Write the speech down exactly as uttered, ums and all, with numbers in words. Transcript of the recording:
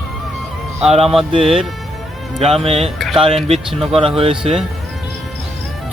আর আমাদের গ্রামে কারেন্ট বিচ্ছিন্ন করা হয়েছে।